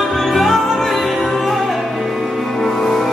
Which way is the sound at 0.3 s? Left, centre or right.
Centre.